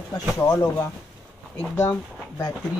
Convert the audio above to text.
का शॉल होगा एकदम बेहतरीन।